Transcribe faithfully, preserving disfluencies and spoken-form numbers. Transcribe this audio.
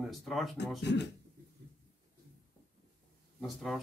Strašne osobe na strašne.